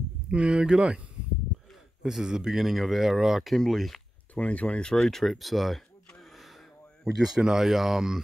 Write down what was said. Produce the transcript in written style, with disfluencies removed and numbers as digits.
Yeah, g'day. This is the beginning of our Kimberley 2023 trip. So we're just in a